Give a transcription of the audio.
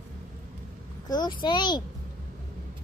Goosey.